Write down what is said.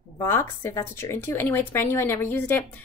rocks, if that's what you're into. Anyway, it's brand new. I never used it.